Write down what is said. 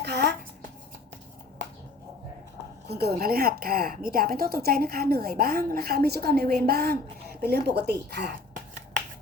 คะ คุณเกิดวันพฤหัสค่ะ มีดาบเป็นต้องตกใจนะคะ เหนื่อยบ้างนะคะ มีเจ้ากรรมนายเวรบ้าง เป็นเรื่องปกติค่ะ